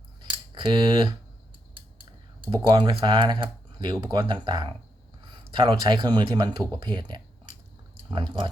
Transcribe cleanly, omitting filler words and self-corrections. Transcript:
คือ อุปกรณ์ไฟฟ้านะครับ หรืออุปกรณ์ต่างๆ ถ้าเราใช้เครื่องมือที่มันถูกประเภทเนี่ย มันก็